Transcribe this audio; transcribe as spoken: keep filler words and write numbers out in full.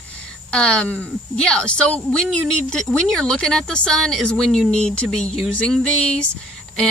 Um, yeah, so when you need to, when you're looking at the sun is when you need to be using these.